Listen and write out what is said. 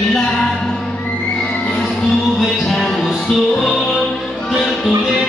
Ya estuve, ya no estoy dentro de.